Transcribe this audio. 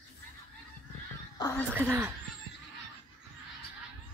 Oh, look at that.